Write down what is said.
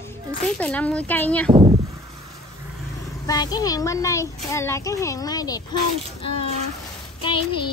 Em ship từ 50 cây nha. Và cái hàng bên đây là cái hàng mai đẹp hơn. Cây thì.